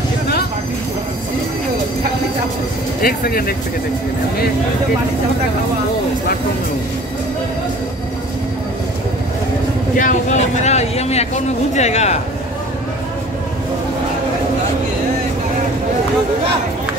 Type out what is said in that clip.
कितना? एक सेकेंड एक सेकेंड एक सेकेंड, मैं प्लेटफॉर्म में हूँ। क्या होगा, वो मेरा EMI account में घुस जाएगा।